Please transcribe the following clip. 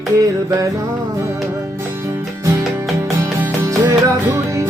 বিকেল বেলা ছেঁড়া ঘুড়ি।